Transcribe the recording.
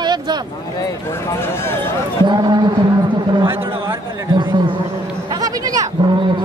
एक जन।